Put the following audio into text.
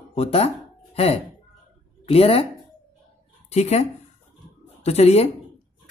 होता है। क्लियर है? ठीक है, तो चलिए।